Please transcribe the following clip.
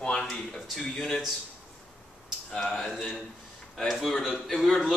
Quantity of 2 units, and then if we were to look.